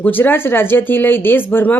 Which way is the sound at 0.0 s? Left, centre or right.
Left.